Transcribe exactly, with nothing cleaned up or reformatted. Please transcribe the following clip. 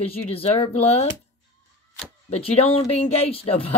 'Cause you deserve love, but you don't wanna be engaged to nobody.